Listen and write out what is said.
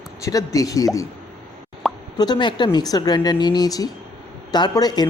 সেটা দেখিয়ে দিই। প্রথমে একটা মিক্সার গ্রাইন্ডার নিয়ে নিয়েছি, তারপরে এর